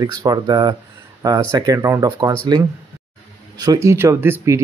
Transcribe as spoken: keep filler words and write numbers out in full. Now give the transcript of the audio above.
For the uh, second round of counseling. So each of these P D